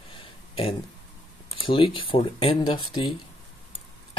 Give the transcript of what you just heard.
and click for end of the.